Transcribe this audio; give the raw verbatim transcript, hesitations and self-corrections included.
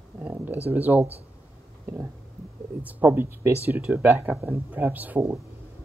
And as a result, you know, it's probably best suited to a backup and perhaps for